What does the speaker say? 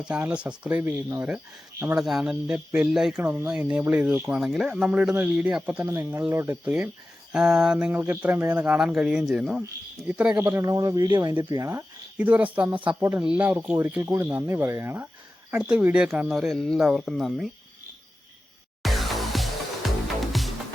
Channel subscribe ചെയ്യുന്നവർ നമ്മുടെ ചാനലിന്റെ ബെല്ലൈക്കൺ ഒന്ന് എനേബിൾ ചെയ്ത് വെക്കുകയാണെങ്കിൽ നമ്മളിടുന്ന വീഡിയോ അപ്പം തന്നെ നിങ്ങളിലോട്ട് എത്തുകയും നിങ്ങൾക്ക് എത്രയും വേഗം കാണാൻ കഴിയുകയും ചെയ്യുന്നു. ഇത്രയൊക്കെ പറഞ്ഞുകൊണ്ട് നമ്മൾ video wind up ചെയ്യണം. ഇതുവരെ തന്ന സപ്പോർട്ടിന് എല്ലാവർക്കും ഒരിക്കൽ കൂടി നന്ദി പറയുകയാണ്. അടുത്ത വീഡിയോ കാണുന്നവരെ എല്ലാവർക്കും നന്ദി.